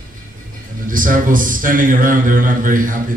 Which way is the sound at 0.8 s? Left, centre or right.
Right.